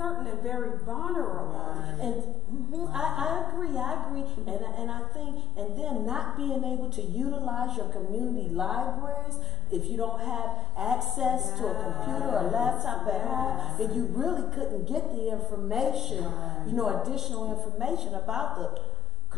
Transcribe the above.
Certain and very vulnerable. Right. And I agree. And I think, and then not being able to utilize your community libraries, if you don't have access to a computer or laptop at home, then you really couldn't get the information, you know, additional information about the